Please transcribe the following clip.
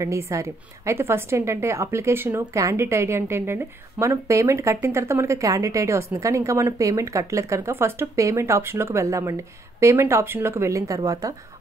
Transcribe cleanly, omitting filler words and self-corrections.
ఈసారి. అయితే ఫస్ట్ ఏంటంటే application candidate ID అంటే ఏంటంటే మనం పేమెంట్ కట్టిన తర్వాత మనకి క్యాండిడేట్ ఐడి వస్తుంది. కానీ ఇంకా మనం పేమెంట్ కట్టలేదు కనుక ఫస్ట్ పేమెంట్ ఆప్షన్లోకి వెళ్దామండి. పేమెంట్ ఆప్షన్లోకి వెళ్ళిన తర్వాత